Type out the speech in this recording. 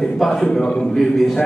Espacio que va a cumplir 10 años.